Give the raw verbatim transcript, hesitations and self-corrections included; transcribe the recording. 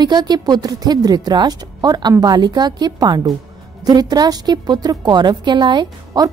के पुत्र थे धृतराष्ट्र और अंबालिका के पांडु। धृतराष्ट्र के पुत्र कौरव कहलाए और।